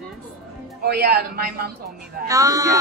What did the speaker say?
Oh yeah, my mom told me that.